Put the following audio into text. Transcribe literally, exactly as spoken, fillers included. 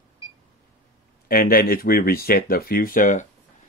And then it will reset the future.